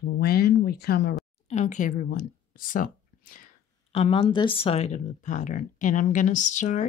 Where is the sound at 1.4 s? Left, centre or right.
Left.